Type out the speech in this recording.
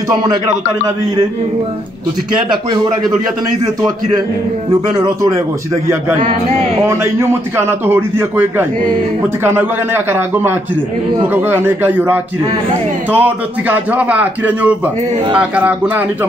Twamũnengera tũtarĩ na thirĩ, tũtikenda kwĩhũra gĩthũri atĩ nĩ ithuĩ twakire nyũmba ĩno ĩrotũra ĩgocithagia Ngai. Ona inyuĩ mũtikanatũhũrithie kwĩ Ngai, mũtikanaugage nĩ Akarango makire, mũkaugaga nĩ Ngai ũrakire, tondũ tiga Jehova akire nyũmba, Akarango na Anita.